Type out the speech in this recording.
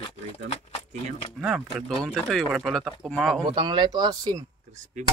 Prito, no? King, ano? Na, pritohon ta ito, eh. Waray pala tak kumaon. Pagbutang la ito asin. Crispy.